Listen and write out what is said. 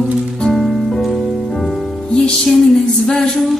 Jesienny zważył.